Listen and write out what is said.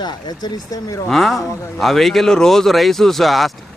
హెచ్చరిస్తే మీరు ఆ వెహికల్ రోజు రైసు.